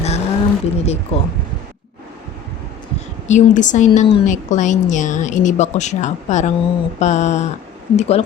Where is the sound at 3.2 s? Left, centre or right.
Left.